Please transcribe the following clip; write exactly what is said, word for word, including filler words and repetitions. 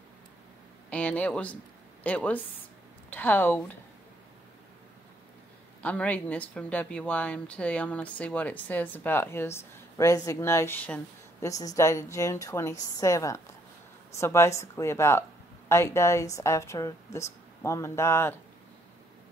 And it was, it was told, I'm reading this from W Y M T. I'm gonna see what it says about his resignation. This is dated June twenty-seventh. So basically about eight days after this woman died.